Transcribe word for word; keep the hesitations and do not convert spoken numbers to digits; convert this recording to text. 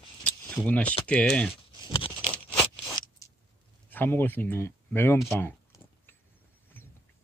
누구나 쉽게 사 먹을 수 있는 멜론빵.